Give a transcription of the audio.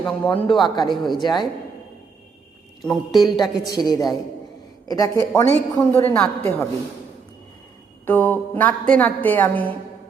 এবং মণ্ড আকারে হয়ে যায় এবং তেলটাকে ছেড়ে দেয়। এটাকে অনেকক্ষণ ধরে নাড়তে হবে। তো নাড়তে নাড়তে আমি